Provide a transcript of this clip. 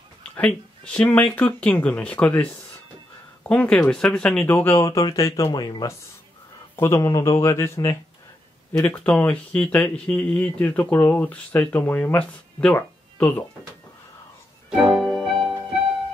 はい、新米クッキングの彦です。今回は久々に動画を撮りたいと思います。子供の動画ですね。エレクトーンを弾いているところを映したいと思います。では、どうぞ。